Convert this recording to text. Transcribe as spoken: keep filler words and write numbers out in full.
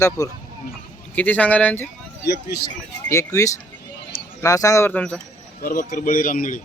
दापूर. किती सांगायला यांचे? एकवीस. एकवीस. नाव सांगा बरं तुमचं. प्रभाकर बळीराम निळे.